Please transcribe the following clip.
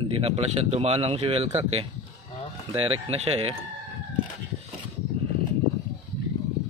Hindi na pala siya dumaan ng fuel cock eh. Direct na siya eh.